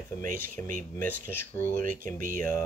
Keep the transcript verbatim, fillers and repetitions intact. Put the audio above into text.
Information can be misconstrued. It can be uh.